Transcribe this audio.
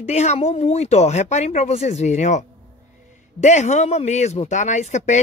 Derramou muito, ó. Reparem pra vocês verem, ó. Derrama mesmo, tá? Na isca PET.